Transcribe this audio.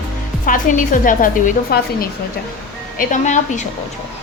ફાંસીની સજા થતી હોય તો ફાંસીની સજા એ તમે આપી શકો છો.